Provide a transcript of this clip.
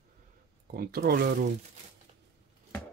Controllerul.